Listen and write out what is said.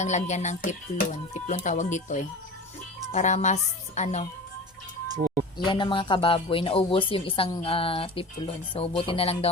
Lagyan ng tiplon. Tiplon tawag dito eh. Para mas ano, yan ang mga kababoy, naubos yung isang tiplon. So, buti na lang daw.